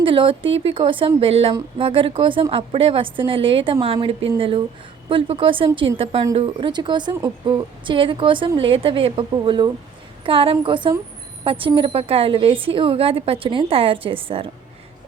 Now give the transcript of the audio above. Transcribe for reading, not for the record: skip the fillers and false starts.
ఇందులో తీపి కోసం బెల్లం, వగరు కోసం అప్పుడే వస్తున్న లేత మామిడి పిందెలు, పులుపు కోసం చింతపండు, రుచి కోసం ఉప్పు, చేదు కోసం లేత వేప పువ్వులు, కారం కోసం పచ్చిమిరపకాయలు వేసి ఉగాది పచ్చడిని తయారు చేస్తారు.